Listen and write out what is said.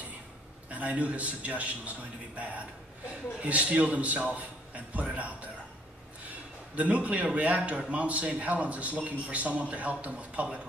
And I knew his suggestion was going to be bad. He steeled himself and put it out there. The nuclear reactor at Mount St. Helens is looking for someone to help them with public